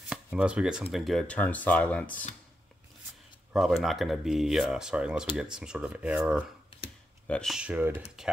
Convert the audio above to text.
Unless we get something good, turn silence. Probably not going to be, sorry, unless we get some sort of error that should.